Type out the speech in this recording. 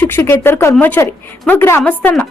शिक्षकेतर कर्मचारी व ग्रामस्थांना.